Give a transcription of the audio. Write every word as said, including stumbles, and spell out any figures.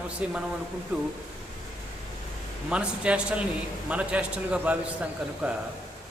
సమస్య మనం అనుకుంటూ మనసు చేష్టల్ని మన చేష్టలుగా భావిస్తాం కనుక.